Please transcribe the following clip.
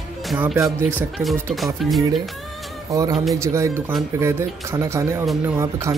यहाँ पे आप देख सकते हैं दोस्तों काफ़ी भीड़ है। और हम एक जगह एक दुकान पे गए थे खाना खाने और हमने वहाँ पे खाना।